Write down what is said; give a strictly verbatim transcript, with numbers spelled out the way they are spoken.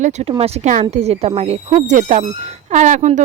ছোটো মাসিকে আনতে যেতাম আগে, খুব যেতাম। আর এখন তো।